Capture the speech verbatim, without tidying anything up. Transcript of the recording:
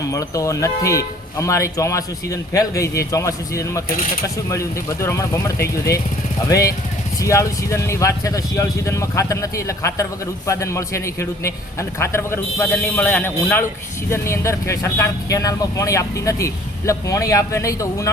મળતો નથી. અમારી ચોમાસું સિઝન ફેલ ગઈ છે. ચોમાસું સિઝનમાં ખેડૂતને કશું મળ્યું નથી, બધું રમણ ભમણ થઈ ગયું છે. હવે શિયાળુ સિઝનની વાત છે તો શિયાળુ સિઝનમાં ખાતર નથી, એટલે ખાતર વગર ઉત્પાદન મળશે નહીં ખેડૂતને, અને ખાતર વગર ઉત્પાદન નહીં મળે અને ઉનાળુ સિઝનની અંદર ખે- સરકાર કેનાલમાં પાણી આપતી નથી, એટલે પાણી આપે નહીં તો ઉનાળુ.